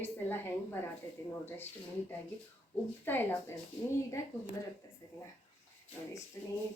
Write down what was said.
ಎಲ್ಲ ಹೆಂಗೆ ಬರತೈತಿ ನೋಡ್ರಿ, ಎಷ್ಟು ನೀಟಾಗಿ ಉಬ್ತಾ ಇಲ್ಲ ಫ್ರೆಂಡ್ಸ್, ನೀಟಾಗಿ ಕುಂದಿರುತ್ತೆ, ಸರಿನಾ? ನೋಡಿ, ಎಷ್ಟು ನೀಟಾಗಿ.